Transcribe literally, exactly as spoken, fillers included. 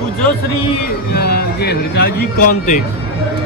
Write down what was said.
पूज्य श्री ये हरिदास जी कौन थे?